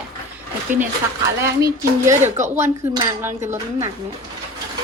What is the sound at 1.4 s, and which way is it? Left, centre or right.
Dishes, centre.